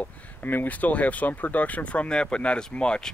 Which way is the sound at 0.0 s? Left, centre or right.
Left.